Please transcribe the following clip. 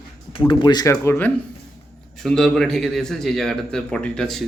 পুরো পরিষ্কার করবেন। সুন্দর করে ঢেকে দিয়েছে যে জায়গাটাতে পটিটা।